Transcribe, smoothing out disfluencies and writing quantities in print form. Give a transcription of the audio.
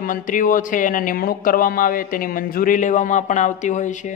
મંત્રીઓ છે એને નિમણૂક કરવામાં આવે તેની મંજૂરી લેવામાં પણ આવતી હોય છે.